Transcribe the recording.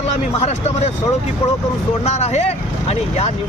मी महाराष्ट्रामध्ये सळो की पळो करून सोडणार आहे आणि या.